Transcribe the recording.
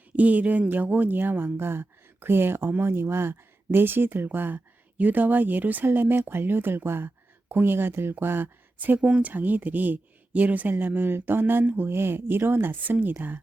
이 일은 여고니아 왕과 그의 어머니와 내시들과 유다와 예루살렘의 관료들과 공예가들과 세공장이들이 예루살렘을 떠난 후에 일어났습니다.